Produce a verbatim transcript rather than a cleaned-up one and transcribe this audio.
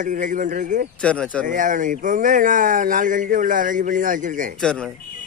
Ready பண்ணுறதுக்கு சரிண்ணே சரிண்ணே. ரெடி ஆகணும். இப்போவுமே நான் நாலு கண்டிட்டு உள்ள அரேஞ்ச் பண்ணி தான் வச்சுருக்கேன். சரிண்ணே.